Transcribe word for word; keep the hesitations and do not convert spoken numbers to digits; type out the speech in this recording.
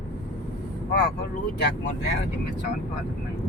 พ่อเขารู้จักหมดแล้วจะมาสอนพ่อทำไม